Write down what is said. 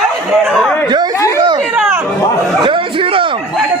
Jai Sriram, Jai Sriram.